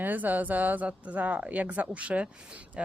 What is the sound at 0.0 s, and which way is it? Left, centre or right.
A woman's voice, right.